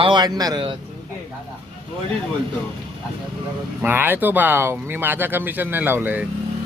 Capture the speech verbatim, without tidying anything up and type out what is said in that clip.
भाव वाढणारच. थोडीच बोलतो. मग आहे तो भाव, मी माझा कमिशन नाही लावलंय.